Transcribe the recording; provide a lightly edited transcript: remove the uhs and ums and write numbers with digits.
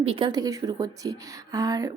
বিকাল থেকে শুরু করছি। আর।